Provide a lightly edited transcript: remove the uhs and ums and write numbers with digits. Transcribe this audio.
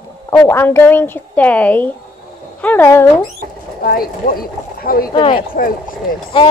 Oh, I'm going to say hello. Right, how are you going to approach this?